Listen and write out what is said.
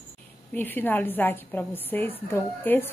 Vim finalizar aqui pra vocês. Então, esse